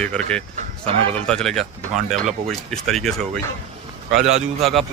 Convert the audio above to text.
करके समय बदलता चले गया, दुकान डेवलप हो गई, इस तरीके से हो गई। आज राजूदा का।